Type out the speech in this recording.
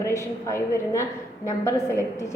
5 വരുന്ന number select.